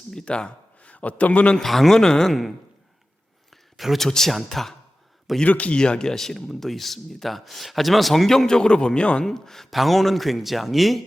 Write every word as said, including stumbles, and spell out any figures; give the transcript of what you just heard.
있습니다. 어떤 분은 방언은 별로 좋지 않다, 뭐 이렇게 이야기하시는 분도 있습니다. 하지만 성경적으로 보면 방언은 굉장히